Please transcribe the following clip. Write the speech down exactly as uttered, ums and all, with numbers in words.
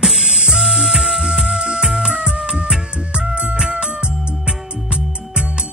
(no speech)